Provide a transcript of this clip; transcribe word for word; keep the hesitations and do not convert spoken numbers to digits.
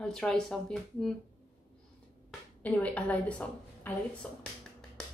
I'll try something. Mm. Anyway, I like the song. I like the song.